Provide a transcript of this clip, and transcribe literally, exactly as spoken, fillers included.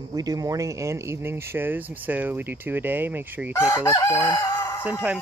We do morning and evening shows, so we do two a day. Make sure you take a look for 'em. Sometimes.